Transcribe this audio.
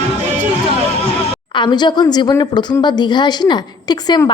আমি যখন জীবনে প্রথমবার দীঘা আসি না, ঠিক সেম।